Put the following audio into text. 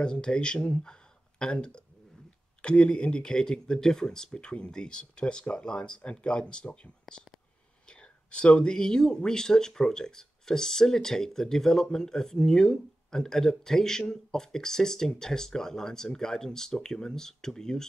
Presentation and clearly indicating the difference between these test guidelines and guidance documents. So the EU research projects facilitate the development of new and adaptation of existing test guidelines and guidance documents to be used.